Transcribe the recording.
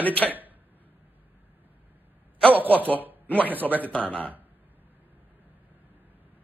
Ne twɛn ɛwɔ kɔɔtɔ na wɔahwɛ sɛ ɔbɛteta anaa.